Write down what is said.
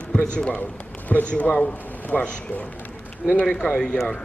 Працював, працював важко. Не нарікаю я.